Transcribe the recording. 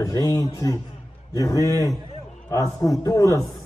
Gente, de ver as culturas.